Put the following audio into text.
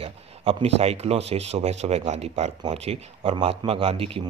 अपनी साइकिलों से सुबह सुबह गांधी पार्क पहुंचे और महात्मा गांधी की।